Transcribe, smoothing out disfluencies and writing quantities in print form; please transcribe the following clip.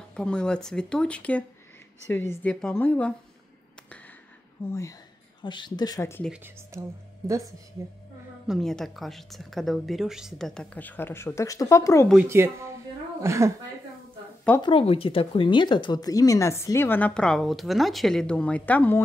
Помыла цветочки, все везде помыла. Ой, аж дышать легче стало. Да, София? Ну, мне так кажется, когда уберешь, всегда так аж хорошо. Так что попробуйте. Попробуйте такой метод, вот именно слева направо. Вот вы начали дома, и там.